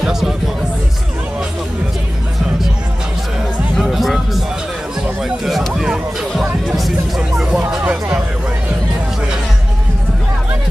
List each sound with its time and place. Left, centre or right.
0.0 s music: centre
3.7 s music: centre
5.4 s a sound: centre
5.7 s music: centre